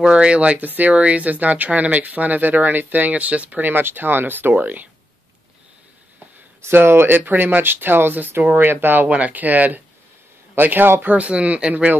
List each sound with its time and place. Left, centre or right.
0.0 s speech: right
0.6 s speech: right
6.6 s speech: right
9.1 s speech: right
11.1 s speech: right